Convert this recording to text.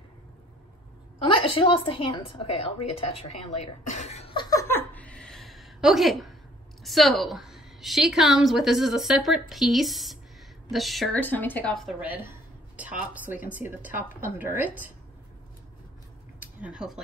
Oh my, she lost a hand. Okay, I'll reattach her hand later. Okay, so she comes with, this is a separate piece, the shirt. Let me take off the red top so we can see the top under it. And hopefully